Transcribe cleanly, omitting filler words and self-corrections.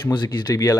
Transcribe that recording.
Muzyki z JBL.